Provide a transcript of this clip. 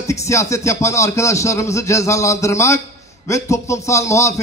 Siyaset yapan arkadaşlarımızı cezalandırmak ve toplumsal muhafeze.